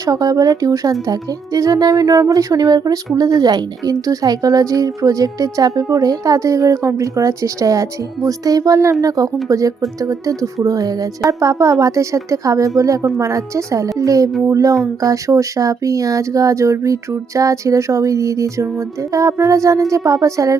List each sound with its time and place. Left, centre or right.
0.0 s a woman's voice: right